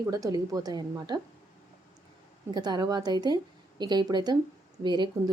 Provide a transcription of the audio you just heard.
కూడా తొలగిపోతాయి అన్నమాట. ఇంకా తర్వాత అయితే ఇక ఇప్పుడైతే వేరే కుందులు.